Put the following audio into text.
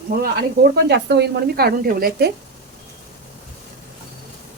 म्हणून, आणि गोड पण जास्त होईल म्हणून मी काढून ठेवले ते.